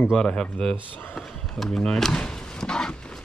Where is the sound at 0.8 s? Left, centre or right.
Left.